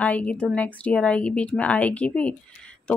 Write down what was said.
आएगी तो next year आएगी, बीच में आएगी भी तो।